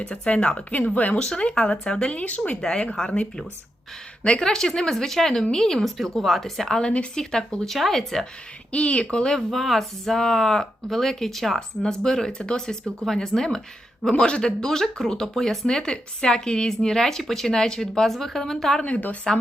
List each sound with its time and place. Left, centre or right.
0.3 s speech: left
0.9 s speech: left
1.2 s speech: left
2.1 s speech: left
3.0 s speech: centre
4.4 s speech: centre
8.7 s speech: left
9.5 s speech: centre
14.0 s speech: left
18.9 s speech: left